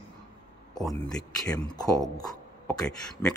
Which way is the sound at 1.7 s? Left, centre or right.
Centre.